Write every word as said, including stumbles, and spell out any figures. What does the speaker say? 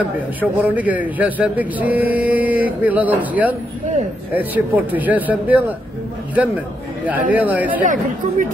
Chevronné J S M B زيك مي لا مزيان supporter J S M B دما يعني. ال comité.